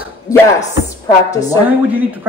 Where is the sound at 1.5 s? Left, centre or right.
Centre.